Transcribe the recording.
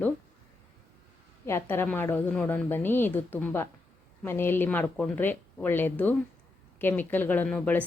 ಯಾವ ಥರ ಮಾಡೋದು ನೋಡೋಣ ಬನ್ನಿ. ಇದು ತುಂಬ ಮನೆಯಲ್ಲಿ ಮಾಡಿಕೊಂಡ್ರೆ ಒಳ್ಳೆಯದು, ಕೆಮಿಕಲ್ಗಳನ್ನು ಬಳಸಿ.